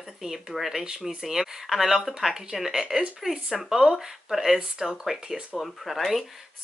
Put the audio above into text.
The British Museum, and I love the packaging. It is pretty simple, but it is still quite tasteful and pretty.